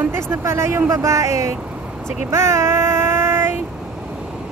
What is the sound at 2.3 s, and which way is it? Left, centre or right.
Child singing, right.